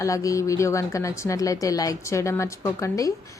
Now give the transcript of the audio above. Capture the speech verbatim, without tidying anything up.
అలాగే ఈ వీడియో కనుక నచ్చినట్లయితే లైక్ చేయడం మర్చిపోకండి.